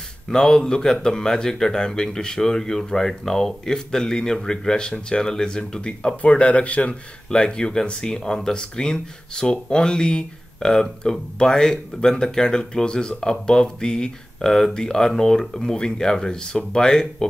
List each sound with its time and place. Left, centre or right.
0.3 s speech: centre